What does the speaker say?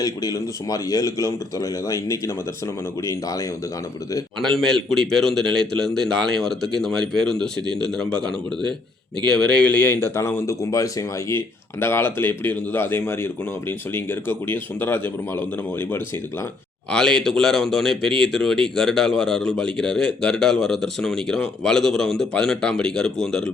குடியிலிருந்து சுமார் 7 கிலோமீட்டர் தொலைவில் தான் இன்றைக்கி நம்ம தரிசனம் பண்ணக்கூடிய இந்த ஆலயம் வந்து காணப்படுது. மணல்மேல்குடி பேருந்து நிலையத்திலிருந்து இந்த ஆலயம் வரத்துக்கு இந்த மாதிரி பேருந்து வசதி வந்து நிரம்ப காணப்படுது. மிக விரைவிலேயே இந்த தலம் வந்து கும்பாபிஷேகம் ஆகி அந்த காலத்தில் எப்படி இருந்ததோ அதே மாதிரி இருக்கணும் அப்படின்னு சொல்லி இங்கே இருக்கக்கூடிய சுந்தரராஜ பெருமாளை வந்து நம்ம வழிபாடு செய்துக்கலாம். ஆலயத்துக்குள்ளார வந்தோடனே பெரிய திருவடி கருடாழ்வார் அருள் பாலிக்கிறாரு. கருடாழ்வாரை தரிசனம் பண்ணிக்கிறோம். வலதுபுறம் வந்து 18ஆம் படி கருப்பு வந்து அருள்.